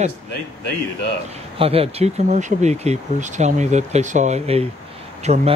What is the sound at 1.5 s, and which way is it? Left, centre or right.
Speech, right.